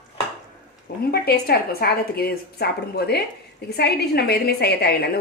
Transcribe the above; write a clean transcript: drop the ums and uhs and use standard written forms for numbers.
ரொம்ப டேஸ்ட்டாக இருக்கும் சாதத்துக்கு சாப்பிடும்போது. இதுக்கு சைட் டிஷ் நம்ம எதுவுமே செய்ய தேவையில்லை. அந்த